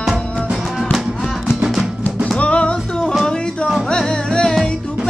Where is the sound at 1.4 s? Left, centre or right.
Centre.